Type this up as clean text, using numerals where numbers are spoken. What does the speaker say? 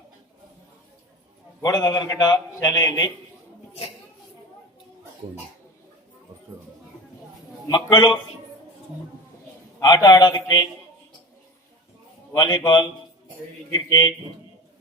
ಗೋಡದಾದನಘಟ್ಟ ಶಾಲೆಯಲ್ಲಿ ಮಕ್ಕಳು ಆಟ ಆಡೋದಕ್ಕೆ ವಾಲಿಬಾಲ್, ಕ್ರಿಕೆಟ್.